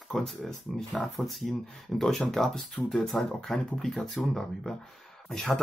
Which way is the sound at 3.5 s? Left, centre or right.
Centre.